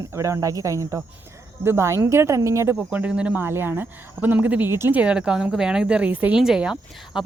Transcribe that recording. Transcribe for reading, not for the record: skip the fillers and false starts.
ഇവിടെ ഉണ്ടാക്കി കഴിഞ്ഞിട്ടോ. ഇത് ഭയങ്കര ട്രെൻഡിങ് ആയിട്ട് പോയിക്കൊണ്ടിരിക്കുന്നൊരു മാലയാണ്. അപ്പോൾ നമുക്കിത് വീട്ടിലും ചെയ്തെടുക്കാം, നമുക്ക് വേണമെങ്കിൽ ഇത് റീസെയിലും ചെയ്യാം. അപ്പോൾ.